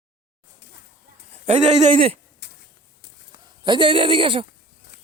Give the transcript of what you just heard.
এই যে, এই যে, এই যে, এই যে, এই যে, এদিকে এসো।